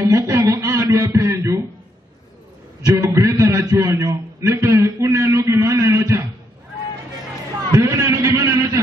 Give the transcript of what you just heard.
Mokwongo adwa penjo jo Greater Rachuonyo ni be uneno gima aneno cha? Be uneno gima aneno cha?